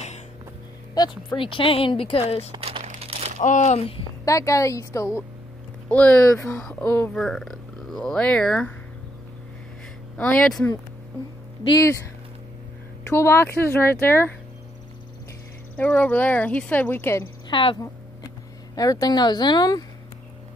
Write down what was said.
Got some free chain because that guy that used to live over there only had some these toolboxes right there. They were over there. He said we could have everything that was in them.